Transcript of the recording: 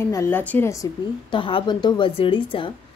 नल्लाची recipe. तर हा बनतो वजडीचा.